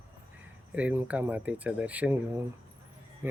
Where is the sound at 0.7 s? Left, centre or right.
Centre.